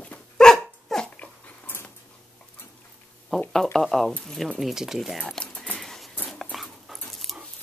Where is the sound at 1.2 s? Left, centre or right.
Left.